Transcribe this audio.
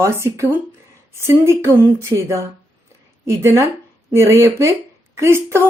வாசிக்கவும் சிந்திக்கவும் செய்தார். இதனால் நிறைய பேர் கிறிஸ்தவ